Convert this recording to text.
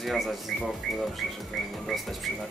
Związać z boku dobrze, żeby nie dostać przy.